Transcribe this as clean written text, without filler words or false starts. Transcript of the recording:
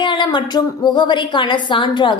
அடையாளம் மற்றும் முகவரிக்கான சான்றாக.